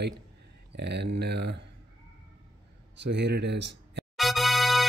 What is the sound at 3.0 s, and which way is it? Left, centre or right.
Speech, right.